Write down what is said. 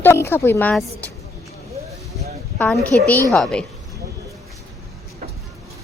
তো আমি খাবোই, মাস্ট, পান খেতেই হবে।